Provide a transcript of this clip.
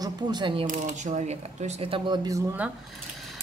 Уже пульса не было у человека. То есть это было безумно.